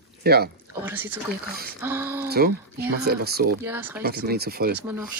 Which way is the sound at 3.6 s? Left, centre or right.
Centre.